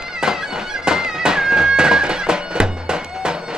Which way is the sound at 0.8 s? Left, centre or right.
Right.